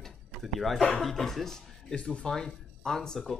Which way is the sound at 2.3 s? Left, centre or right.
Centre.